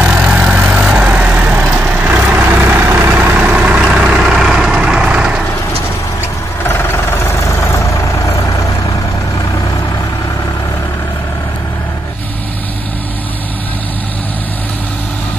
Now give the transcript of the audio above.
(no speech)